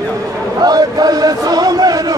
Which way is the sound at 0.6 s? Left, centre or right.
Right.